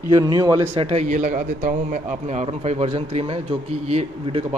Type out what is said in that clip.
ये न्यू वाले सेट है, ये लगा देता हूँ मैं अपने R15 version 3 में, जो कि ये वीडियो के बाद।